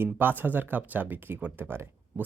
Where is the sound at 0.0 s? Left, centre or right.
Right.